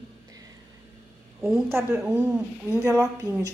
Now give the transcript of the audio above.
Um envelopinho de